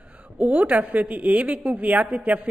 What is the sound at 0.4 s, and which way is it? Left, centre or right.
A woman's voice, right.